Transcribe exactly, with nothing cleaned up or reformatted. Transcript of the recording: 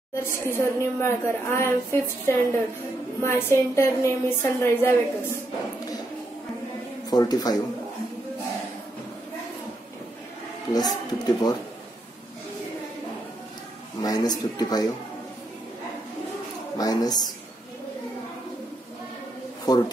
Adarsh Kishore Nimbalkar. I am fifth standard. My center name is Sunrise Abacus. Forty five plus fifty four minus fifty five minus forty.